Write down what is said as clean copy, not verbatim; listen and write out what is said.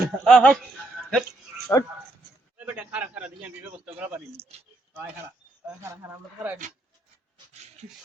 বেটা খারা খারা, দেখি আমি ব্যবস্থা করা পারিনি। খারা খারা খারা, আমরা খারা।